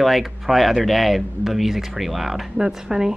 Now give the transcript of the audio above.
Like probably other day, the music's pretty loud. That's funny.